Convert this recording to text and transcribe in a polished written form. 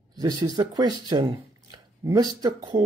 This is the question. Mr.